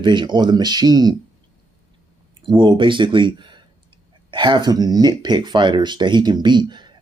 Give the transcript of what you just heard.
Division, or the machine will basically have him nitpick fighters that he can beat.